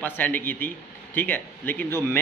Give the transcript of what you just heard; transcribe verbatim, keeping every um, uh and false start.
पास send की थी, ठीक है। लेकिन जो मैं।